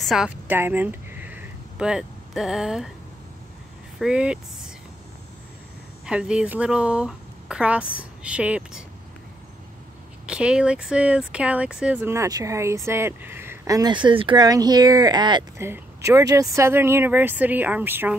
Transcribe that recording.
Soft diamond, but the fruits have these little cross-shaped calyxes, I'm not sure how you say it. And this is growing here at the Georgia Southern University Armstrong.